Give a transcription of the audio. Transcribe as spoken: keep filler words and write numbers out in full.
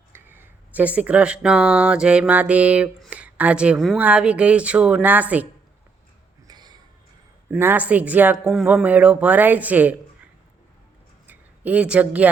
જય શ્રી કૃષ્ણ, જય મહાદેવ. આજે હું આવી ગઈ છું નાસિક. નાસિક જ્યાં કુંભ મેળો ભરાય છે એ જગ્યા.